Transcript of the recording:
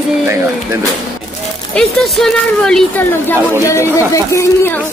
Venga, dentro. Estos son arbolitos, los llamo yo desde pequeño.